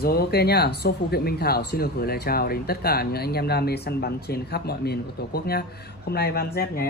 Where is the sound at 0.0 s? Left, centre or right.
Left.